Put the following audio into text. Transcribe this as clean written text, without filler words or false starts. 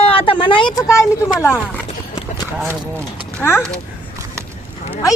आता म्हणायचं काय मी तुम्हाला? हा.